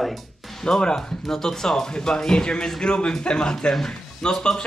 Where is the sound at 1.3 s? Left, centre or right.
Centre.